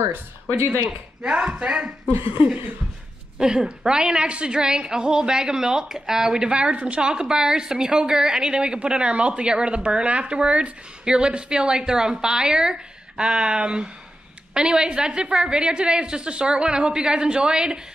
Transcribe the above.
Worse. What do you think? Yeah, same. Ryan actually drank a whole bag of milk. We devoured some chocolate bars, some yogurt, anything we could put in our mouth to get rid of the burn afterwards. Your lips feel like they're on fire. Anyways, that's it for our video today. It's just a short one. I hope you guys enjoyed.